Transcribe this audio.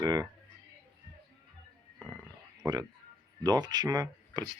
урядовчими.